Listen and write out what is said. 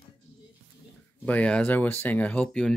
But yeah, as I was saying, I hope you enjoyed.